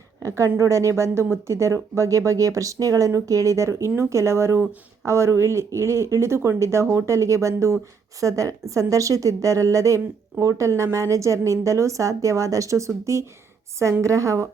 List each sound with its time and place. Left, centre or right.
0.2 s speech: right